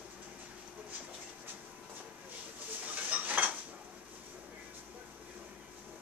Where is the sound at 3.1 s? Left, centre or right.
Right.